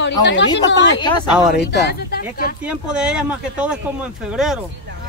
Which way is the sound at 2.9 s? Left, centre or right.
Centre.